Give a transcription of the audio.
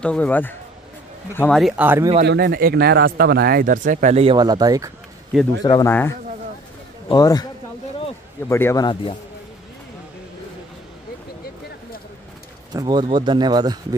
तो कोई बात, हमारी आर्मी वालों ने एक नया रास्ता बनाया है इधर से, पहले ये वाला था एक, ये दूसरा बनाया है और ये बढ़िया बना दिया। बहुत बहुत धन्यवाद।